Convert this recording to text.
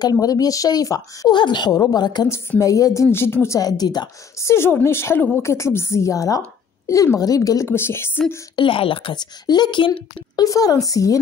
المغربية الشريفة. وهاد الحروب راه كانت في ميادين جد متعددة. سيجورني شحال هو كيطلب الزيارة للمغرب، قال لك باش يحسن العلاقات، لكن الفرنسيين.